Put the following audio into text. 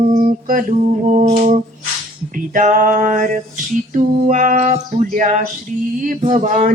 कलुवो ब्रिदा रक्षितु आपुल्या Shri Bhavani.